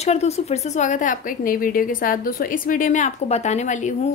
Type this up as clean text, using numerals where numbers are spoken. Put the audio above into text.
नमस्कार दोस्तों, फिर से स्वागत है आपका एक नई वीडियो के साथ। दोस्तों इस वीडियो में आपको बताने वाली हूँ।